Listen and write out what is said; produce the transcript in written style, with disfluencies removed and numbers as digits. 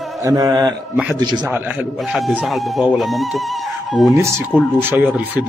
أنا ما حدش يزعل أهله ولا حد يزعل باباه ولا مامته، ونفسي كله share الفيديو.